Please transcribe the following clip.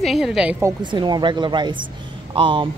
In here today, focusing on regular rice.